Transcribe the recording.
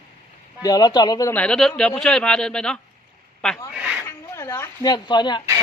เดี๋ยวเราจอดรถไปตรงไหนแล้วเดี๋ยวผู้ช่วยพาเดินไปเนาะ ไป ทางนู้นเหรอ เนี่ยซอยเนี่ย